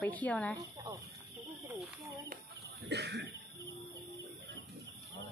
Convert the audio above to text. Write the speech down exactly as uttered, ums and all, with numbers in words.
ไปเที่ยวนะ จะออกลูกจะหนีเที่ยวแล้วเนี่ย